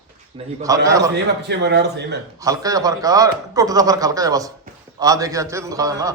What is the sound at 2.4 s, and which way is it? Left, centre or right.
A man's voice, centre.